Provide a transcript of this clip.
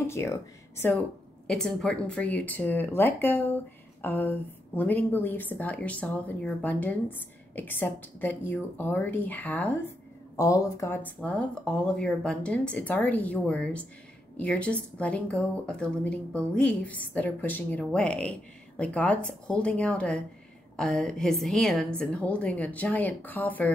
You. So it's important for you to let go of limiting beliefs about yourself and your abundance, accept that you already have all of God's love, all of your abundance. It's already yours. You're just letting go of the limiting beliefs that are pushing it away. Like God's holding out his hands and holding a giant coffer.